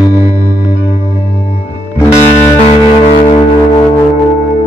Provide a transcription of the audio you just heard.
(no speech)